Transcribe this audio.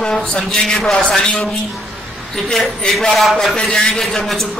समझेंगे तो आसानी होगी, ठीक है। एक बार आप करते जाएंगे, जब मैं चुप।